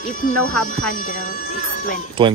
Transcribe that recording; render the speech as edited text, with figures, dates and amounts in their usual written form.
If no have handle, it's 20.